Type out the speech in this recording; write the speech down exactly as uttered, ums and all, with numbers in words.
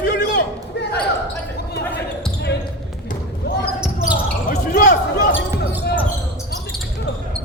올리고. 아, 좋아, 좋아.